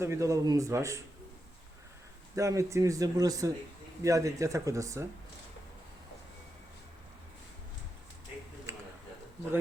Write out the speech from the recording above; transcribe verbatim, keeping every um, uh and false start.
Bir dolabımız var. Devam ettiğimizde burası bir adet yatak odası. Buradan